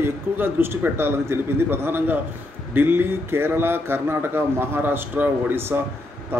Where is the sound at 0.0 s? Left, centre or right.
Right.